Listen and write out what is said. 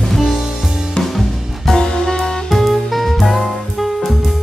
(no speech)